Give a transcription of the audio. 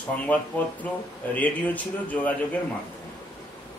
সংবাদপত্র, রেডিও ছিল যোগাযোগের মাধ্যম।